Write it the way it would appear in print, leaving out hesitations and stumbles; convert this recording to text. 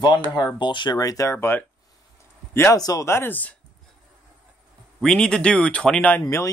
Vonderhaar bullshit right there, but yeah, so that is... We need to do 29 million.